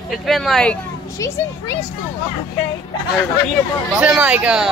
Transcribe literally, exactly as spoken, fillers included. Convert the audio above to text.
It's been like... She's in preschool. Okay. It's been like, uh...